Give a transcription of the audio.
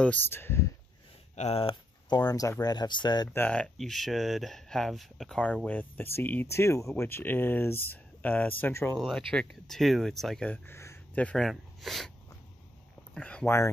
Most forums I've read have said that you should have a car with the CE2, which is Central Electric 2. It's like a different wiring.